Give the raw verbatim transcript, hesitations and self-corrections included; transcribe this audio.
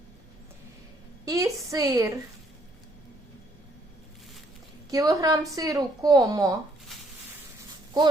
І сир. Кілограм сиру Комо.